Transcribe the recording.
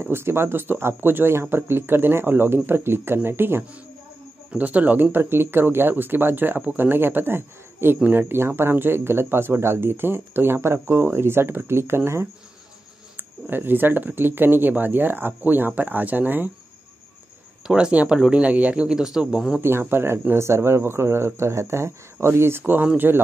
उसके बाद दोस्तों आपको जो है यहाँ पर क्लिक कर देना है और लॉगिन पर क्लिक करना है, ठीक है। दोस्तों लॉगिन पर क्लिक करोगे यार, उसके बाद जो है आपको करना क्या है पता है, एक मिनट, यहाँ पर हम जो है गलत पासवर्ड डाल दिए थे, तो यहाँ पर आपको रिजल्ट पर क्लिक करना है। रिजल्ट पर क्लिक करने के बाद यार आपको यहाँ पर आ जाना है। थोड़ा सा यहाँ पर लोडिंग लगेगा यार, क्योंकि दोस्तों बहुत यहाँ पर सर्वर रहता है और ये इसको हम जो है।